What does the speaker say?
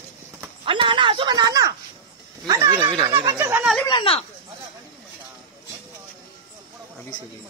அண்ணா அண்ணா super அண்ணா. அண்ணா அண்ணா அண்ணா அண்ணா. Abhishek.